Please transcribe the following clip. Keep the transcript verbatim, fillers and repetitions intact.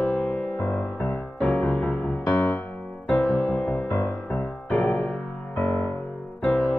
(no speech)